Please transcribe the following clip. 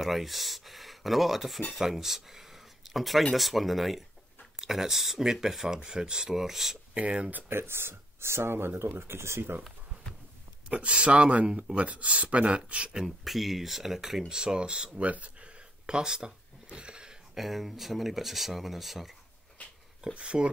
Rice and a lot of different things. I'm trying this one tonight, and it's made by Farm Food Stores, and it's salmon. I don't know if could you see that. It's salmon with spinach and peas and a cream sauce with pasta. And how many bits of salmon is there? Got four.